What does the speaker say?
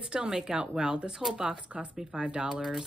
Still make out well. This whole box cost me $5.